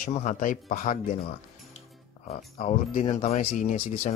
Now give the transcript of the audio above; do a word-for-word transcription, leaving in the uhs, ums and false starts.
හතයි පහක් දෙනවා. අවුරුද්දේ ඉඳන් තමයි සීනියර් සිටිසන්.